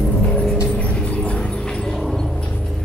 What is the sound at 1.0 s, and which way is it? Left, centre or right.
Dog, left.